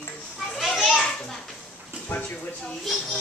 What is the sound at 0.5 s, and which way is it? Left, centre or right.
Children playing, centre.